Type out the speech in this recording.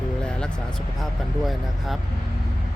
ดูแลรักษาสุขภาพกันด้วยนะครับ